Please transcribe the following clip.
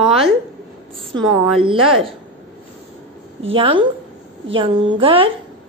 Smaller, young, younger.